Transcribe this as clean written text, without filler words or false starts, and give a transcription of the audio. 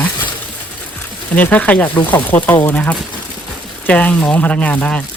อันนี้ถ้าใครอยากดูของโคโตนะครับ แจ้งน้องพนักงานได้